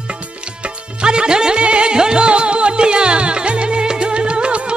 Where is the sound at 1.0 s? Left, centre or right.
Right.